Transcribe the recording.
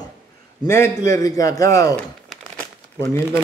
Nestlé Ricacao, poniendo.